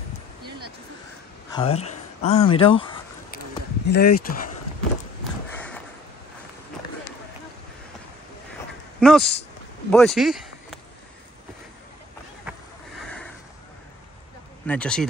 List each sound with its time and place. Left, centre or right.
1.5 s speech: centre
3.8 s speech: left
9.0 s speech: centre
14.7 s speech: centre